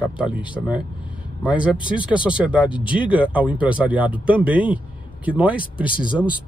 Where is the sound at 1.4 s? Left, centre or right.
Centre.